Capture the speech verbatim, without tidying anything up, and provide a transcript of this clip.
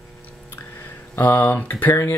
Um, comparing it